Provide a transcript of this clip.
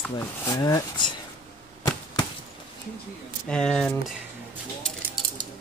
Like that. And